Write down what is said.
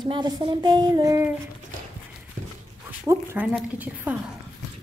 Madison and Baylor. Whoop, trying not to get you to fall.